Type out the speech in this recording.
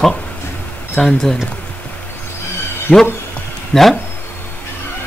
تعال انت هنا. يب، نعم.